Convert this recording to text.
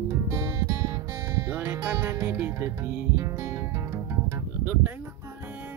Ndore kana nĩndĩte tigiti tondũ ndaigua kũrĩ.